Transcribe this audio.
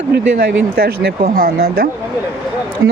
Людина він теж непогана, да?